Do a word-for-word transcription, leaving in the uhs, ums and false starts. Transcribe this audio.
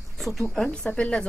Surtout un qui s'appelle la